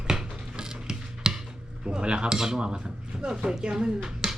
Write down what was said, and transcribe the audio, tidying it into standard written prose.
ปรุงไปแล้วครับว่านัวมาสั่น ก็สวยแก้วมันนะ